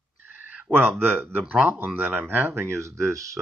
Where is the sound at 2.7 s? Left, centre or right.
Right.